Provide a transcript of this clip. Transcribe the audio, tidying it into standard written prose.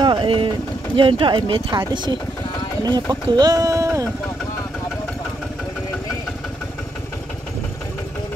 Dân cho em mới thả chứ gì nó bất cứ.